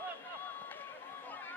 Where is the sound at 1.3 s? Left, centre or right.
Left.